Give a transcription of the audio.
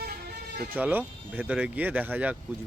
তো চলো ভেতরে গিয়ে দেখা যাক।